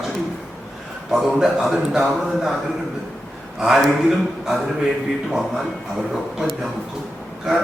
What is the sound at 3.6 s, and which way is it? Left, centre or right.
A man's voice, centre.